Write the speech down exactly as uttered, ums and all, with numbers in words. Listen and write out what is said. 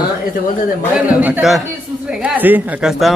Ah, este bolsa de Bueno, ahorita acá. Va a abrir sus regalos. Sí, acá está.